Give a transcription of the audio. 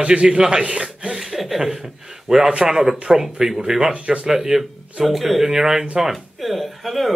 Much as you like. Okay. Well, I try not to prompt people too much, just let you talk in your own time. Yeah, hello.